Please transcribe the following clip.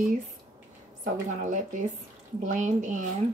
So we're gonna let this blend in.